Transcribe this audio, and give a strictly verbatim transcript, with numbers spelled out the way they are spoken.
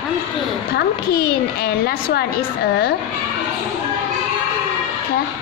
Pumpkin. Pumpkin. And last one is a